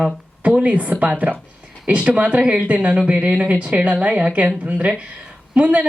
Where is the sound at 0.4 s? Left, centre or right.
Right.